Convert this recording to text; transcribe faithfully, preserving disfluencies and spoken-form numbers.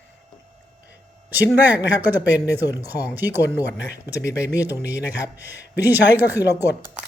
ชิ้นแรกนะครับก็จะเป็นในส่วนของที่โกนหนวดนะ มันจะมีใบมีดตรงนี้นะครับ วิธีใช้ก็คือเรากด